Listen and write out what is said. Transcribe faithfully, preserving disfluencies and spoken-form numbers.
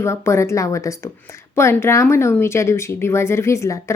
दिवा परत लावत असतो. पण रामनवमीच्या दिवशी दिवा जर भिजला तर.